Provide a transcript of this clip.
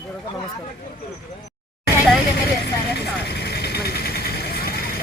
నమస్కారం.